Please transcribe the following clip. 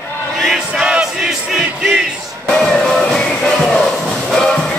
Της φασιστικής!